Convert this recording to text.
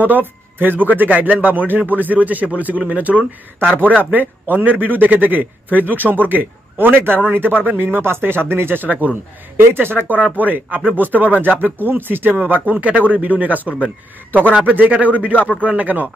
প্রথমত ফেসবুকের যে গাইডলাইন বা মনিটাইজেশন পলিসি রয়েছে সেই পলিসিগুলো মেনে চলুন। তারপরে আপনি অন্যের ভিডিও দেখে দেখে ফেসবুক সম্পর্কে অনেক ধারণা নিতে পারবেন। মিনিমাম 5 থেকে 7 দিন এই চেষ্টাটা করুন। এই চেষ্টাটা করার পরে আপনি বুঝতে পারবেন যে আপনি কোন সিস্টেমে বা কোন ক্যাটাগরির ভিডিও নিয়ে কাজ করবেন। তখন আপনি যে ক্যাটাগরির ভিডিও আপলোড করেন না কেন,